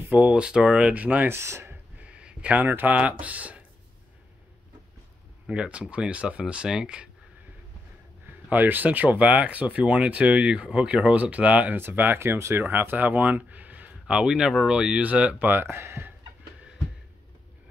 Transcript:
Full of storage, nice countertops. We got some clean stuff in the sink. Your central vac, so if you wanted to, you hook your hose up to that and it's a vacuum, so you don't have to have one. We never really use it, but